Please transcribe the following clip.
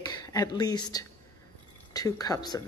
At least 2 cups of